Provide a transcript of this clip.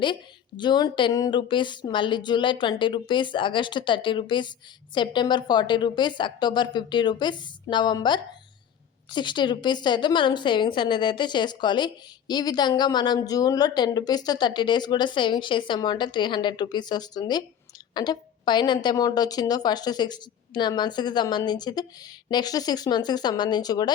June 10 rupees, మళ్ళీ July 20 rupees, August 30 rupees, September 40 rupees, October 50 rupees, November 60 rupees అయితే మనం savings అనేది అయితే చేసుకోవాలి. ఈ విధంగా మనం జూన్లో 10 రూపీస్తో 30 డేస్ కూడా సేవింగ్స్ చేసాము అంటే 300 రూపీస్ వస్తుంది. అంటే పైన ఎంత అమౌంట్ వచ్చిందో ఫస్ట్ 6 మంత్స్కి సంబంధించింది, నెక్స్ట్ 6 మంత్స్కి సంబంధించి కూడా.